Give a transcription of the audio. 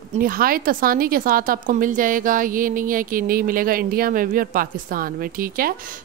निहायत आसानी के साथ आपको मिल जाएगा। ये नहीं है कि नहीं मिलेगा, इंडिया में भी और पाकिस्तान में, ठीक है।